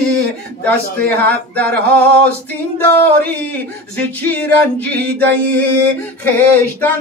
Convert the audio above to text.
دست حق در آستین داری، ز چی رنجیده ای؟ خویشتن.